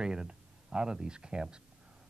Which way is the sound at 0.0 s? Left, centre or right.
Centre.